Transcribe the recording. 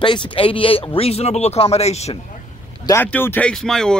Basic ADA reasonable accommodation. That dude takes my order.